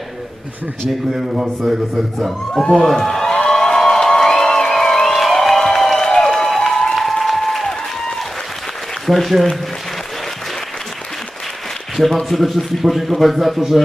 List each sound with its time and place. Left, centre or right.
0.8 s speech: centre
3.1 s crowd: centre
9.0 s speech: centre
12.0 s speech: centre